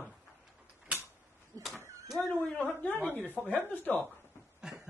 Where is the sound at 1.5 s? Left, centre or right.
Right.